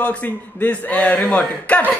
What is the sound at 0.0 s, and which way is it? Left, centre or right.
A man's voice, centre.